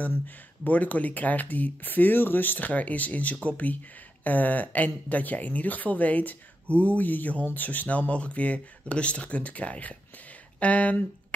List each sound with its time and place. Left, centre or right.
0.7 s speech: left